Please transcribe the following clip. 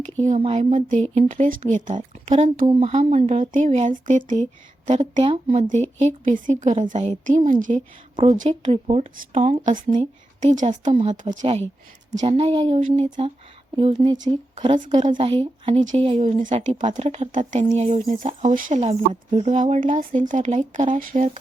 EMIमध्ये interest घेतात, परंतु महामंडळ ते व्याज देते. तर त्यामध्ये एक बेसिक गरज आहे, ती म्हणजे project report strong असणे. ते जास्त महत्त्वाचे आहे. ज्यांना या योजनेची खरंच गरज आहे आणि जे या योजनेसाठी पात्र ठरतात, त्यांनी या योजनेचा अवश्य लाभ घ्या. व्हिडिओ आवडला असेल तर लाईक करा, शेअर.